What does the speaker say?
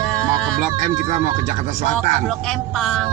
Mau ke Blok M, kita mau ke Jakarta Selatan. Mau ke Blok Empang.